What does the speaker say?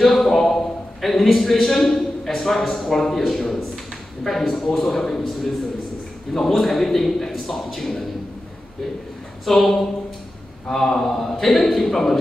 For administration as well as quality assurance. In fact, he's also helping in student services. You know, most everything that is not teaching and learning. Okay? So, Kevin came from a